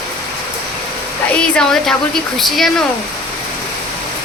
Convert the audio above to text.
Guys, আমাদের ঠাকুর কি খুশি জানো?